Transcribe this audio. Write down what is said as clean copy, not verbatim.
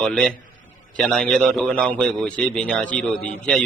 ်လည်း ဖျက်နိုင်ခဲ့သော ထိုအနှောင်အဖွဲ့ကို ရှေးပညာရှိတို့သည် ဖျက်